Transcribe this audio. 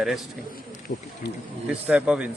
Arrest him. Okay, thank you. This type of.